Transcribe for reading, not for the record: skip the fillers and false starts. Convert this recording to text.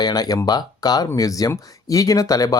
ಎಂಬ car museum ಈಗಿನ ತಲೆಬಾಗಿಲು.